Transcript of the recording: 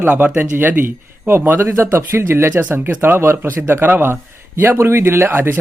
लाभार्थ्यांची यादी व मदतीचा तपशील जिल्ह्याच्या संकेतस्थळावर प्रसिद्ध करावा. यापूर्वी दिलेल्या आदेशात.